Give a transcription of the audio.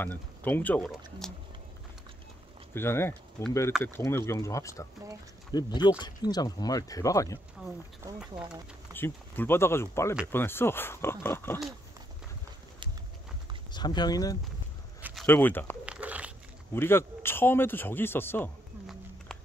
동쪽으로. 그 전에 몬베르테 동네 구경 좀 합시다. 네. 이 무료 캠핑장 정말 대박 아니야? 너무 좋아요. 지금 물 받아가지고 빨래 몇 번 했어? 삼평이는 저기 보인다. 우리가 처음에도 저기 있었어.